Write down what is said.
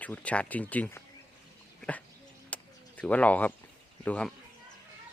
ฉูดฉาดจริงๆ ถือว่าหล่อครับ ดูครับ